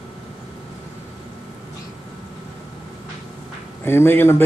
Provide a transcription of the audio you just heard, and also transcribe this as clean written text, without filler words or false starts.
Are you making a